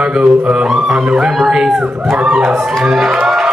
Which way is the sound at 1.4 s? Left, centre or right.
Centre.